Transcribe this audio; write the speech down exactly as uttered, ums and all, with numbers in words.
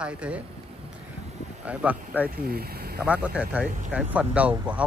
Thay thế. Đấy, vâng, đây thì các bác có thể thấy cái phần đầu của ông.